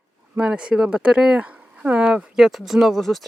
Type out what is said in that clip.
У мене сіла батарея. Я тут знову зустрічаю.